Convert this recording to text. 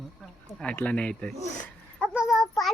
అట్లనే అవుతుంది.